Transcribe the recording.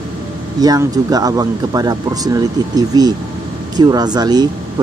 Yang juga abang kepada personality TV Q Razali.